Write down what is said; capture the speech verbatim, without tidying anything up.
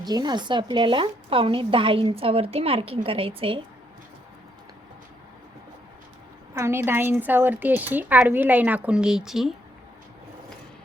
असं आपल्याला पावणे दहा इंचावरती मार्किंग करायचं आहे. पावणे दहा इंचावरती अशी आडवी लाईन आखून घ्यायची.